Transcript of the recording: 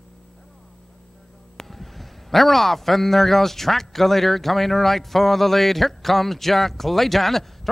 They're off, and there goes Track Leader coming right for the lead. Here comes Jack Clayton.